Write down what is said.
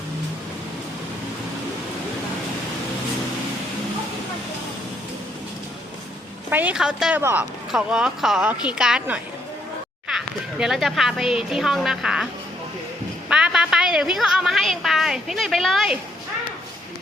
ไปที่เคาน์เตอร์บอกขอคีย์การ์ดหน่อย ค่ะ เดี๋ยวเราจะพาไปที่ห้องนะคะ ไปไปไปเดี๋ยวพี่เขาเอามาให้เองไป พี่หนุ่ยไปเลย